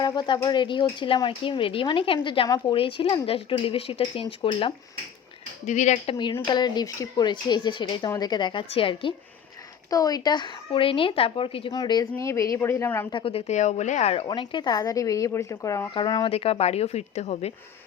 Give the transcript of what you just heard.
করার পর তারপর রেডি হচ্ছিলাম আর কি। রেডি মানে কি, আমি তো জামা পরেইছিলাম, জাস্ট একটু লিপস্টিকটা চেঞ্জ করলাম। দিদির একটা মেরুন কালারের লিপস্টিক পরেছি, এই যে সেটাই তোমাদেরকে দেখাচ্ছি আর কি। তো ওইটা পরে নিয়ে তারপর কিছুক্ষণ রেস্ট নিয়ে বেরিয়ে পড়েছিলাম রাম ঠাকুর দেখতে যাবো বলে। আর অনেকটাই তাড়াতাড়ি বেরিয়ে পড়েছিলাম, কারণ আমাদেরকে আবার বাড়িও ফিরতে হবে।